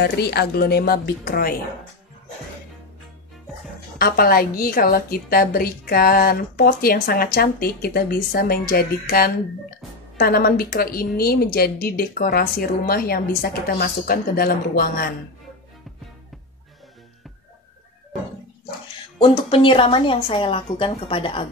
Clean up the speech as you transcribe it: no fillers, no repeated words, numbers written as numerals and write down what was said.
Dari Aglonema Big Roy. Apalagi kalau kita berikan pot yang sangat cantik, kita bisa menjadikan tanaman Big Roy ini menjadi dekorasi rumah yang bisa kita masukkan ke dalam ruangan. Untuk penyiraman yang saya lakukan kepada